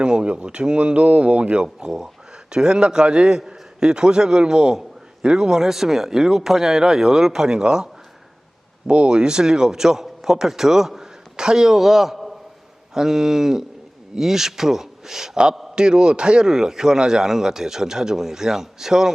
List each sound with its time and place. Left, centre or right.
0.0 s a man's voice: right
0.8 s speech: right
1.6 s a man's voice: centre
8.9 s a man's voice: right
15.7 s speech: right